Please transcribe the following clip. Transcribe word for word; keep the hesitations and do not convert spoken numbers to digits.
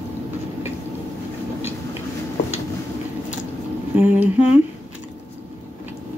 Mm-hmm.